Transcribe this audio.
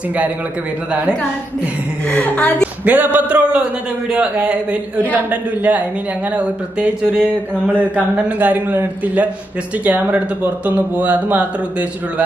കാര്യങ്ങളൊക്കെ വരുന്നതാണ്. അപ്പൊ അത്രേ ഉള്ളൂ ഇന്നത്തെ വീഡിയോ. ഒരു കണ്ടന്റും ഇല്ല. I mean അങ്ങനെ പ്രത്യേകിച്ച് ഒരു നമ്മൾ കണ്ടന്റും കാര്യങ്ങളും എടുത്തില്ല. ജസ്റ്റ് ക്യാമറ എടുത്ത് പുറത്തൊന്ന് പോവുക, അത് മാത്രമേ ഉദ്ദേശിച്ചിട്ടുള്ളൂ.